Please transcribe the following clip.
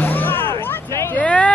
Yeah.